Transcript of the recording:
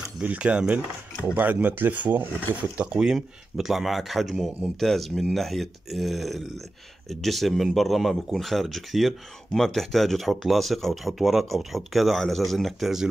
بالكامل، وبعد ما تلفه وتلف التقويم بيطلع معك حجمه ممتاز من ناحية الجسم من برا، ما بيكون خارج كثير، وما بتحتاج تحط لاصق أو تحط ورق أو تحط كذا على أساس انك تعزله.